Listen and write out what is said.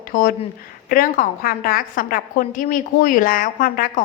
ทน เรื่องของความรักสำหรับคนที่มีคู่อยู่แล้วความรักของ